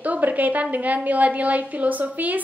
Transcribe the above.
Itu berkaitan dengan nilai-nilai filosofis.